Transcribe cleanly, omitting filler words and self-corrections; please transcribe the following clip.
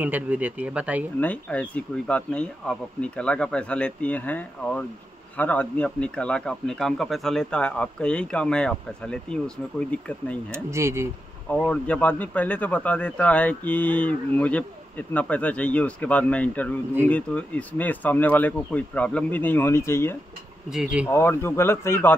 Interview देती है, बताइए। नहीं, ऐसी कोई बात नहीं, आप अपनी कला का पैसा लेती हैं और हर आदमी अपनी कला का, अपने काम का पैसा लेता है। आपका यही काम है, आप पैसा लेती हैं, उसमें कोई दिक्कत नहीं है। जी जी। और जब आदमी पहले तो बता देता है कि मुझे इतना पैसा चाहिए, उसके बाद मैं इंटरव्यू दूंगी, तो इसमें सामने वाले को कोई प्रॉब्लम भी नहीं होनी चाहिए। जी जी। और जो गलत सही बात।